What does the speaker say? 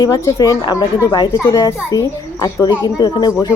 পাচ্ছ ফ্রেন্ড, আমরা কিন্তু বাড়িতে চলে আসছি। আর তরি কিন্তু এখানে বসে।